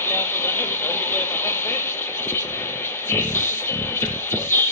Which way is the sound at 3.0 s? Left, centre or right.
Left.